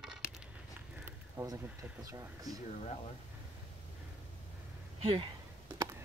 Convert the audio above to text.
I wasn't going to take those rocks. You hear a rattler. Here.